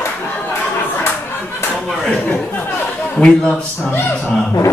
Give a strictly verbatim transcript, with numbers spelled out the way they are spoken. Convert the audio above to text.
Don't worry. We love Stompy Tom.